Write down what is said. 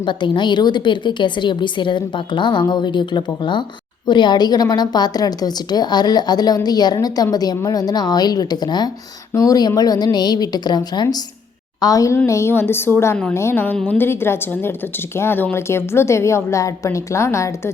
பார்த்தீங்கன்னா 20 பேருக்கு கேசரி எப்படி செய்கிறதுன்னு பார்க்கலாம். வாங்க வீடியோக்குள்ளே போகலாம். ஒரு அடிகனமான பாத்திரம் எடுத்து வச்சுட்டு அதில் வந்து 250 ml வந்து நான் ஆயில் விட்டுக்கிறேன். 100 ml வந்து நெய் விட்டுக்கிறேன் ஃப்ரெண்ட்ஸ். ஆயிலும் நெய்யும் வந்து சூடானோடனே நான் முந்திரி திராட்சை வந்து எடுத்து வச்சுருக்கேன். அது உங்களுக்கு எவ்வளோ தேவையோ அவ்வளோ ஆட் பண்ணிக்கலாம். நான் எடுத்து.